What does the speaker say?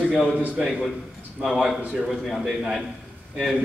Ago at this banquet, my wife was here with me on date night, and